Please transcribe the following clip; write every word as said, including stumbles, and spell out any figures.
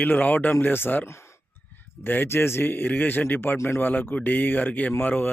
నీళ్ళు రావటం లేదు సార్. దయచేసి ఇరిగేషన్ డిపార్ట్మెంట్ వాళ్ళకు, డిఈ గారికి, ఎంఆర్ఓ.